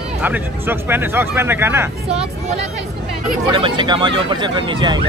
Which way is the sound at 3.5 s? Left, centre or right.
Centre.